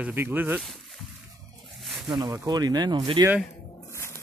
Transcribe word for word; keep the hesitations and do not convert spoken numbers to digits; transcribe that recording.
There's a big lizard. I don't know if I caught him then on video.